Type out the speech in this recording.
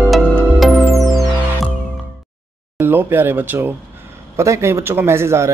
Hello प्यारे बच्चों, पता है कई बच्चों का मैसेज आ रहा है।